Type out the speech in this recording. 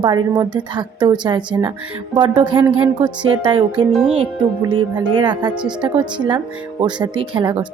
বাড়ির মধ্যে থাকতেও চাইছে না, বড্ড ঘ্যান ঘ্যান করছে। তাই ওকে নিয়ে একটু ভুলিয়ে ভালিয়ে রাখার চেষ্টা করছিলাম, ওর সাথেই খেলা করছি।